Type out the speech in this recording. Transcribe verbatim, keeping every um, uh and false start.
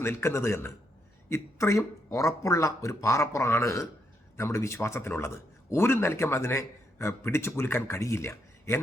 നിൽക്കുന്നത് എന്ന്. ഇത്രയും ഉറപ്പുള്ള ഒരു പാറപ്പുറമാണ് നമ്മുടെ വിശ്വാസത്തിനുള്ളത്. ഒരു നിലയ്ക്കും അതിനെ ഏഹ്, പിടിച്ചു കുലുക്കാൻ കഴിയില്ല.